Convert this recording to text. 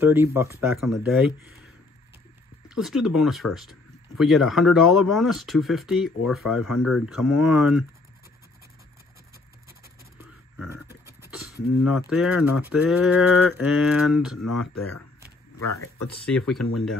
30 bucks back on the day. Let's do the bonus first. If we get a $100 bonus, 250 or 500, come on. All right, not there, not there, and not there. All right, let's see if we can win down.